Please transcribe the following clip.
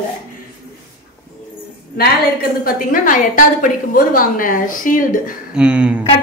மேல இருக்கிறது பாத்தீங்கன்னா நான் 8வது படிக்கும் போது வாங்கின ஷீல்டு.